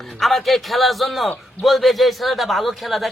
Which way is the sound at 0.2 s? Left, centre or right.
Centre.